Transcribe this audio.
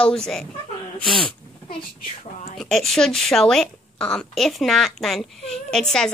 Shows it. Nice try. It should show it. If not, then it says.